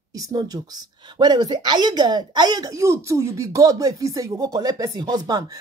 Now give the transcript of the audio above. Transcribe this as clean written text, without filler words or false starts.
It's not jokes. When they go say, "Are you God? Are you God?" You too, you be God. Where if you say you go collect person husband.